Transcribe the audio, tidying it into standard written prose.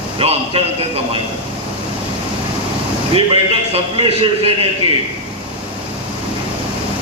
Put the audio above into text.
तेव्हा आमच्यानंतर जमायचं. ती बैठक संपली शिवसेनेची.